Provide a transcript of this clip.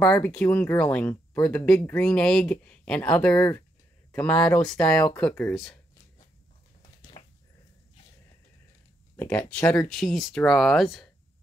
Barbecue and grilling for the Big Green Egg and other Kamado style cookers. They got cheddar cheese straws.